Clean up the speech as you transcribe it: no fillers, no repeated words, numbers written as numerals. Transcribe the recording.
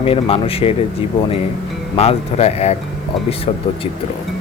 গ্রামের মানুষের জীবনে মাছ ধরা এক অবিচ্ছেদ্য চিত্র।